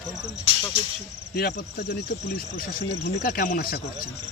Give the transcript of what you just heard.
আশা করছি। নিরাপত্তাজনিত পুলিশ প্রশাসনের ভূমিকা কেমন আশা করছেন?